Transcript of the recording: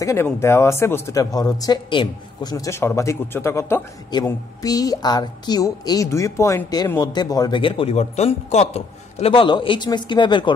Second এবং দেওয়া আছে বস্তুটার ভর হচ্ছে এম। কোশ্চেন হচ্ছে সর্বাধিক উচ্চতা কত এবং P R Q এই দুই পয়েন্টের মধ্যে ভরবেগের পরিবর্তন কত। তাহলে বলো এইচ ম্যাক্স কিভাবে বের করবো?